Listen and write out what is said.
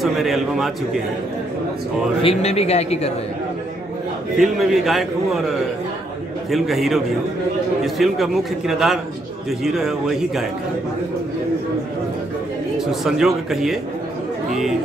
मेरे एल्बम आ चुके हैं और फिल्म में भी गायकी कर रहे हैं। फिल्म में भी गायक हूँ और फिल्म का हीरो भी हूँ। इस फिल्म का मुख्य किरदार जो हीरो है वही गायक है। तो संजोग कहिए कि।